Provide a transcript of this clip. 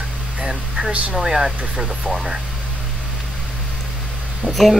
And personally, I prefer the former. Okay.